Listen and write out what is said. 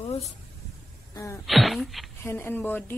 Nah, ini hand and body.